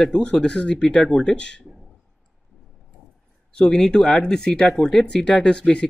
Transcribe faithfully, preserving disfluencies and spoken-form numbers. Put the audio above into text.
two. So this is the P TAT voltage. So we need to add the C TAT voltage. C TAT is basically